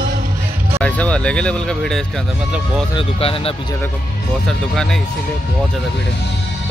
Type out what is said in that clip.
भाई साहब अलग ही लेवल का भीड़ है इसके अंदर, मतलब बहुत सारे दुकान है ना, पीछे देखो बहुत सारे दुकान है, इसीलिए बहुत ज़्यादा भीड़ है।